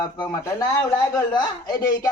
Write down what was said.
মাতে নাই, ওলাই গ'ল ল'ৰা এই দেৰিকে।